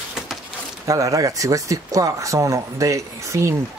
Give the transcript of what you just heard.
Allora ragazzi, questi qua sono dei finti.